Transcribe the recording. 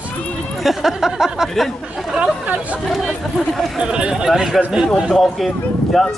Bitte? Nein, ich werde nicht oben drauf gehen. Ja.